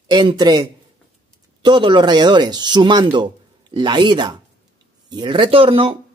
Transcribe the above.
Entre todos los radiadores, sumando la ida y el retorno,